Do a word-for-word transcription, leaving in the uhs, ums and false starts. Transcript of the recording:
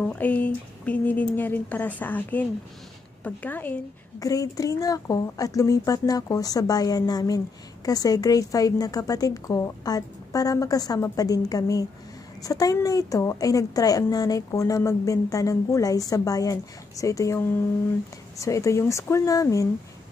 Ay binili niya rin para sa akin. Pagkain. Grade three na ako at lumipat na ako sa bayan namin kasi grade five na kapatid ko at para makasama pa din kami. Sa time na ito ay nagtry ang nanay ko na magbenta ng gulay sa bayan. So ito yung, so ito yung school namin.